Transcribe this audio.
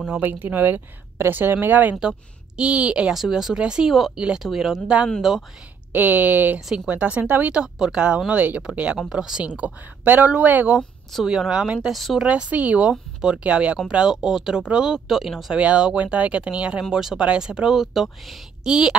1.29 precio de Megavento, y ella subió su recibo y le estuvieron dando 50 centavitos por cada uno de ellos, porque ella compró 5. Pero luego subió nuevamente su recibo porque había comprado otro producto y no se había dado cuenta de que tenía reembolso para ese producto, y